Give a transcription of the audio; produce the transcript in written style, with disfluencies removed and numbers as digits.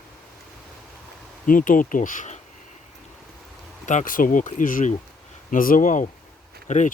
Ну то отож, так совок і жив. Називав речі.